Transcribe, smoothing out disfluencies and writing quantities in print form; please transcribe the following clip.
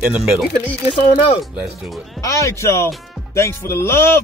In the middle. We finna eat this on up. Let's do it. All right, y'all. Thanks for the love.